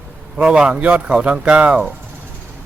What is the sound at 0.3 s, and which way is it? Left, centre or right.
A man's voice, centre.